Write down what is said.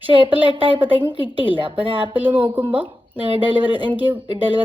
പക്ഷേ ഏപ്രിൽ 8 ആയപ്പോഴത്തേക്കും കിട്ടിയില്ല. അപ്പം ആപ്പിൽ നോക്കുമ്പോൾ എനിക്ക് ഡെലിവറി.